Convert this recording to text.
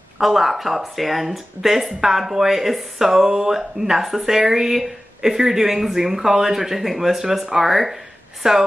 A laptop stand. This bad boy is so necessary if you're doing Zoom college, which I think most of us are. So